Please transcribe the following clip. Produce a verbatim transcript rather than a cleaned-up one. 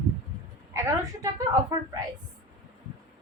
এগারোশো টাকা offer price.